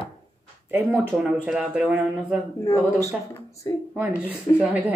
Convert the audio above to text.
Es mucho una cucharada, pero bueno, no sé, ¿a vos te gusta? Sí. Bueno, yo a mí también.